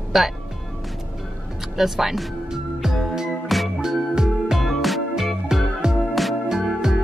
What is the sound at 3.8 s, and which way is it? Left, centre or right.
Music, centre.